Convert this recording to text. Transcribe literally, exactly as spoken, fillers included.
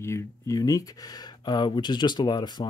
unique, uh, which is just a lot of fun.